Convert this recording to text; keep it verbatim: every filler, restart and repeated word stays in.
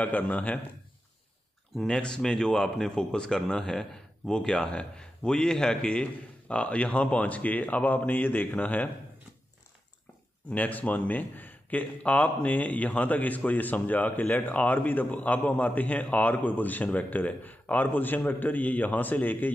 करना है? नेक्स्ट में जो आपने फोकस करना है वो क्या है? वो ये है कि यहाँ पहुँच के अब आपने ये देखना है नेक्स्ट वन में कि आपने यहाँ तक इसको ये समझा कि late are be the, अब हम आते हैं, आर कोई पोजीशन वेक्टर है, R position vector ये यहाँ से लेके।